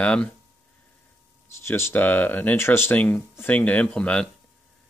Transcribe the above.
It's just an interesting thing to implement.